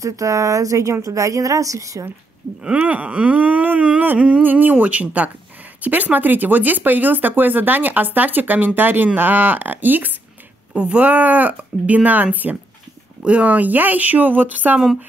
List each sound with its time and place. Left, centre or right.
0.0 s a woman's voice: right
2.6 s speech: right
10.7 s speech: centre